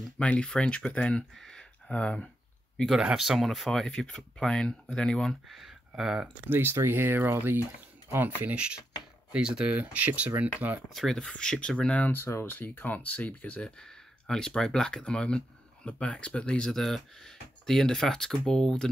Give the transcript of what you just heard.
Mainly French, but then you've got to have someone to fight if you're playing with anyone. These three here aren't finished. These are the ships of like three of the ships of renown. So obviously you can't see because they're only spray black at the moment on the backs. But these are the Indefatigable, the